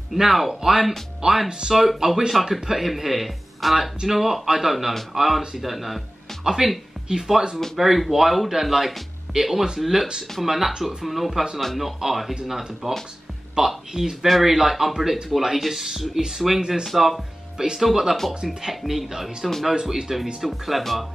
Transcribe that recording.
Now, I wish I could put him here. And do you know what? I don't know. I honestly don't know. I think he fights very wild and like, it almost looks from a normal person like not, oh, he doesn't know how to box. But he's very like unpredictable. Like he swings and stuff. But he's still got that boxing technique though. He still knows what he's doing. He's still clever.